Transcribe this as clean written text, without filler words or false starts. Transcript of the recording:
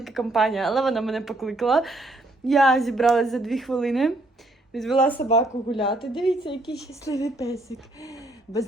Компанія, але вона мене покликала. Я зібралась за 2 хвилини, відвела собаку гуляти. Дивіться, який щасливий песик. Без